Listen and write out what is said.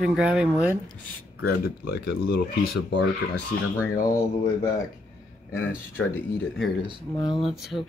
Been grabbing wood? She grabbed like a little piece of bark, and I seen her bring it all the way back, and then she tried to eat it. Here it is. Well, let's hope.